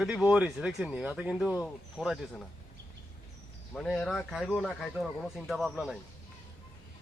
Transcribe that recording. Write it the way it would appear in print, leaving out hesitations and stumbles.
যদি বউ রয়েছে দেখছেন নি, এতে কিন্তু থোড়াইতেছে না, মানে এরা খাইবো না খাইতো না কোনো চিন্তা ভাবনা নাই।